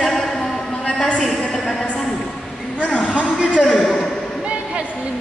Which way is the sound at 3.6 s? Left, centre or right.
Centre.